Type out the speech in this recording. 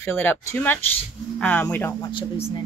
Fill it up too much. We don't want you losing any.